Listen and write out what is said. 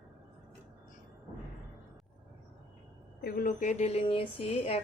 এগুলোকে ঢেলে নিয়েছি।